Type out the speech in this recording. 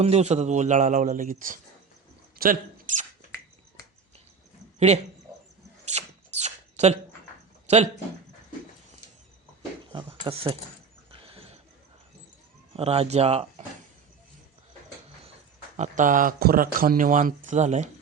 2 दिवसातच लळा लावला लगेच. चल इकडे, चल चल. हा बघ कसं आहे राजा. आता खुराक खाऊन निवांत झालाय.